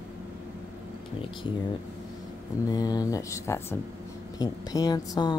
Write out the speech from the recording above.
Pretty cute. And then she's got some pink pants on.